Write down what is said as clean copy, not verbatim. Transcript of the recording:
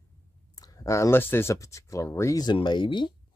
Unless there's a particular reason, maybe.